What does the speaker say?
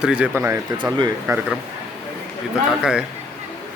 जे पण आहे ते चालू आहे कार्यक्रम. इथं काका आहे.